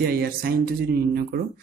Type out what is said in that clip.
এতিয়া ইয়াৰ চাইনটো যদি নিৰ্ণয় কৰোঁ।